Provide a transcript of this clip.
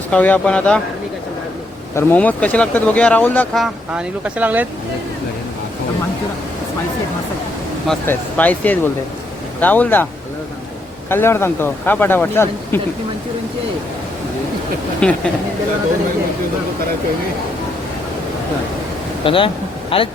खाऊया आपण आता. तर मोमोज कसे लागतात बघूया. राहुल दा खा. हा नीलू, कसे लागलेत? स्पायसी, मस्त. मस्त आहे, स्पायसी आहेत बोलते. राहुल दा, खाल्ल्यावर सांगतो. खा पटापट, चल. मंचुरियनची. कसं? अरे.